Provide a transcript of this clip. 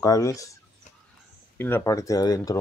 Cables. Y en la parte de adentro.